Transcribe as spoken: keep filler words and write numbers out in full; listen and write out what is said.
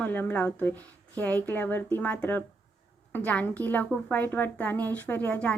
मलम लावतोय. हे ऐकल्यावरती मात्र जानकीला खूप वाईट वाटतं आणि ऐश्वर्या जान.